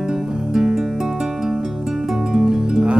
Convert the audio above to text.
No mar.